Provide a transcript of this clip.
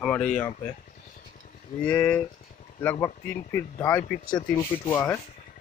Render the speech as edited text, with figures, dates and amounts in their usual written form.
हमारे यहाँ पे। ये लगभग 3 फीट, 2.5 फीट से 3 फीट हुआ है।